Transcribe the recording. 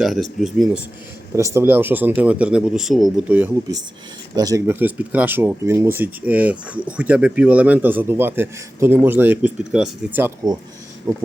Десь плюс-мінус. Представляв, що сантиметр не буду сував, бо то є глупість. Навіть якби хтось підкрашував, то він мусить хоча б пів елемента задувати, то не можна якусь підкрасити цятку.